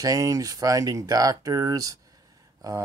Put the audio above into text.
Change, finding doctors.